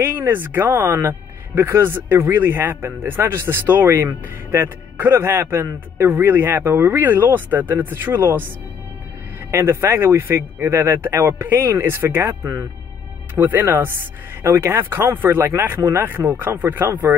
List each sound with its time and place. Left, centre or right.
0.0 s speech: right
9.5 s speech: right
13.3 s speech: right